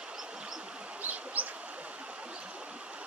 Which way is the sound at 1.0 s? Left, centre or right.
Right.